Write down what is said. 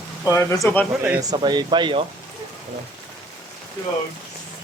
Paano sa Manol eh? Sa baybay, oh. Ano?